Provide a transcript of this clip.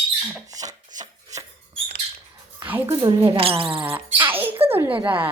아이고 놀래라. 아이고 놀래라.